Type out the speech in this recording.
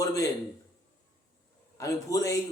করবেন। আমি ভুল এই।